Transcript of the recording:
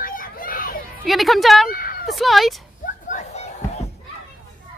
You're going to come down the slide?